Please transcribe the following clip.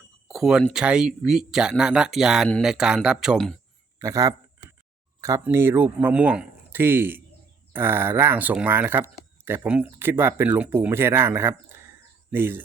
ควรใช้วิจารณญาณในการรับชมนะครับ ครับนี่รูปมะม่วงที่ ร่างส่งมานะครับ แต่ผมคิดว่าเป็นหลวงปู่ไม่ใช่ร่างนะครับ นี่